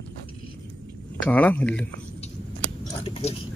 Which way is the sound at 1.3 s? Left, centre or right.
Centre.